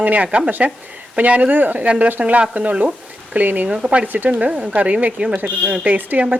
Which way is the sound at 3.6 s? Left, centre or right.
Right.